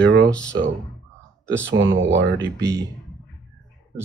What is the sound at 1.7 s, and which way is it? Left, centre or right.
Speech, right.